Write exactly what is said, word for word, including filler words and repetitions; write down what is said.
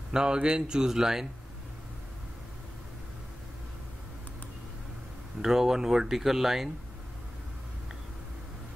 Now again choose line, draw one vertical line.